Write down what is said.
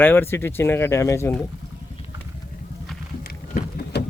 Driver seat చిన్నగా damage ఉంది.